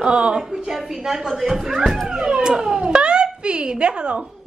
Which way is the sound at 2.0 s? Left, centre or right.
Centre.